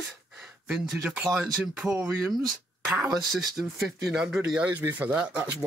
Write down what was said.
Vintage Appliance Emporiums, Power System 1500, he owes me for that. That's